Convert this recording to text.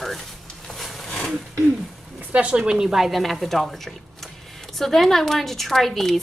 Especially when you buy them at the Dollar Tree. So then I wanted to try these.